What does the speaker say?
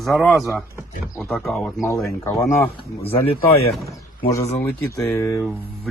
Зараза, отака от маленька, вона залітає, може залетіти в